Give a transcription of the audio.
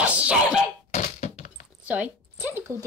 Stupid! Sorry, technical.